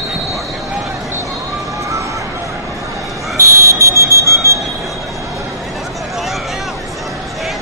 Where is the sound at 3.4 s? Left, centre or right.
Right.